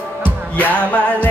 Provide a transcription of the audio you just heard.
อย่ามา